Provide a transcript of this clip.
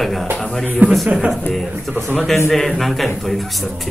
があまりよろしくなくて、ちょっとその点で何回も撮り直したっていう。